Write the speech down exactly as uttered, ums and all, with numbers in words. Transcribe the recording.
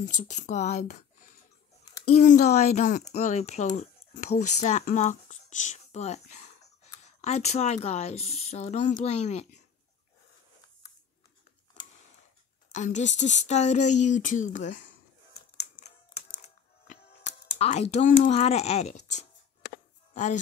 Subscribe. Even though I don't really post that much, but I try, guys, so don't blame it. I'm just a starter YouTuber. I don't know how to edit. That is.